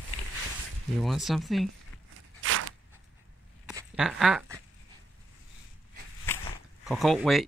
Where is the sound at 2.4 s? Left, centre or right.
Right.